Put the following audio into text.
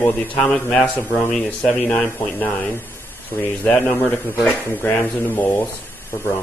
Well, the atomic mass of bromine is 79.9, so we're going to use that number to convert from grams into moles for bromine.